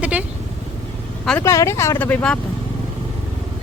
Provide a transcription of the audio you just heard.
அதுக்குள்ள எடுங்க, அவர்கிட்ட போய் பார்ப்போம்.